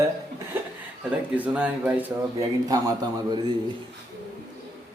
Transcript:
এডে কিছু নাই ভাই, সব বেয়াগ্গিন তামা তামা গরি দি।